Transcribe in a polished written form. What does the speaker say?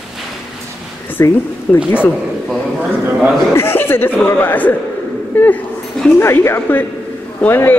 See, look, you some. He said just more visor. No, you gotta put one leg.